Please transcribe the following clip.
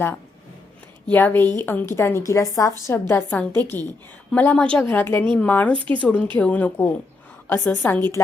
यावेळी अंकिता निकीला साफ शब्दात सांगते की मला माझ्या घरातल्यांनी माणुसकी सोडून खेळू नको असं सांगितलं.